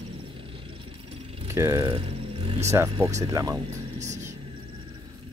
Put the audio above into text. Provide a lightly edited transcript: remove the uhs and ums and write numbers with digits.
Que ils savent pas que c'est de la menthe ici.